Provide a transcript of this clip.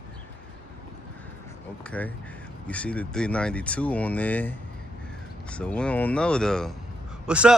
Okay, we see the 392 on there. So we don't know though. What's up?